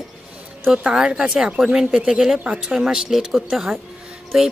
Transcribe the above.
তো তার কাছে অ্যাপয়েন্টমেন্ট পেতে গেলে 5-6 মাস লেট করতে হয়। তো এই